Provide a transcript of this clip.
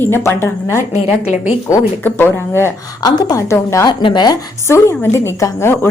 என்ன பண்றாங்கன்னா நேராக கிளம்பி கோவிலுக்கு போறாங்க. அங்க பார்த்தோம்னா நம்ம சூர்யா வந்து நிக்காங்க.